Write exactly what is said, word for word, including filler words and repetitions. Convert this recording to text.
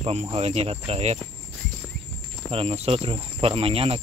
Vamos a venir a traer para nosotros, para mañana.